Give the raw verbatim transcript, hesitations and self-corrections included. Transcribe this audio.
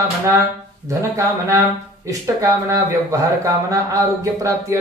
कामना, धनकामना, इष्टकामना, व्यवहार कामना, आरोग्य प्राप्ती.